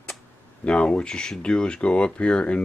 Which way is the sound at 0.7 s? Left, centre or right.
Left.